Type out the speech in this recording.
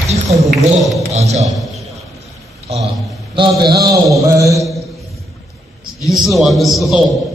一口罗啊叫啊，那等下我们仪式完的时候。